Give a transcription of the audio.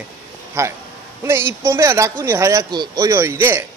はい。で、1本目は楽に早く泳いで、